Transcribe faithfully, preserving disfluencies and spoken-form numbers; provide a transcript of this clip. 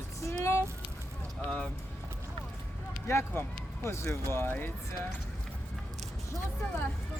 Ну, А, як вам поживається? Жилося легко.